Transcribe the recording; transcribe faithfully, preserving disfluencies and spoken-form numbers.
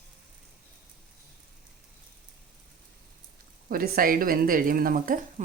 ഒരു സൈഡ് വെന്ത് കഴിയുമ്പോൾ നമുക്ക്